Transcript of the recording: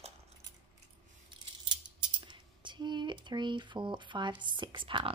2, 3, 4, 5, £6.